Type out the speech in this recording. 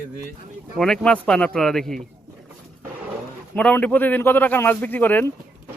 অনেক মাছ পান আপনারা দেখি। মোটামুটি প্রতিদিন কত টাকার মাছ বিক্রি করেন?